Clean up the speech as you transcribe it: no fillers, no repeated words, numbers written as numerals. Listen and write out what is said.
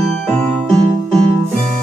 (no speech)